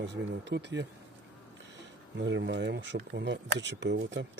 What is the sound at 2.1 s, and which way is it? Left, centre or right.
Speech, right.